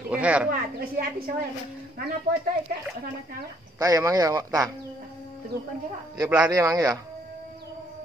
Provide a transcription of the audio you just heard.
Uher. Mana foto ika sama kala. Tah ya, Mang, ya, tah. Teguhkan coba. Ya belah dia, Mang, ya.